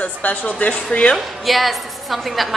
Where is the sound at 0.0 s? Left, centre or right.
Left.